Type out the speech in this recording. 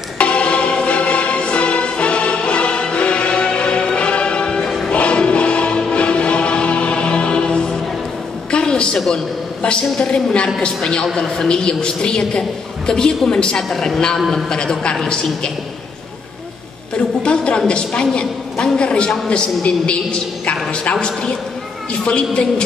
Carles II va ser el darrer monarca espanyol de la família austríaca que havia començat a regnar amb l'emperador Carles V. Per ocupar el tron d'Espanya van guerrejar un descendent d'ells, Carles d'Àustria, i Felip d'Anjou.